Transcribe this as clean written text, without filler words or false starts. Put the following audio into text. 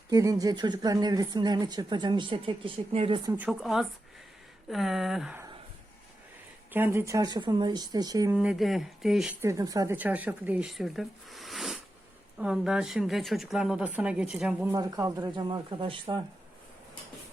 Gelince çocukların nevresimlerini çırpacağım. İşte tek kişilik nevresim çok az. Kendi çarşafımı işte şeyimle de değiştirdim. Sade çarşafı değiştirdim. Ondan şimdi çocukların odasına geçeceğim. Bunları kaldıracağım arkadaşlar.